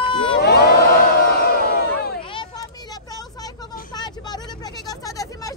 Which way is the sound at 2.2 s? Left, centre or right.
Centre.